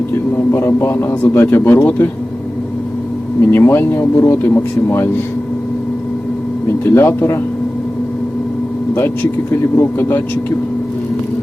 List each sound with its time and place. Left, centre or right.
0.3 s speech: left
3.4 s speech: left
6.8 s speech: left
9.0 s speech: left